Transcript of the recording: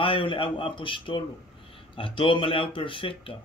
O le au aposetolo, atoa ma le au perofeta.